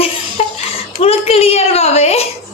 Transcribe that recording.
পুরো ক্লিয়ার ভাবে।